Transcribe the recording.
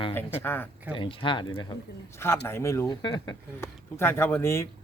แห่งชาติ แห่งชาติเลยนะครับ ชาติไหนไม่รู้ ทุกท่านครับวันนี้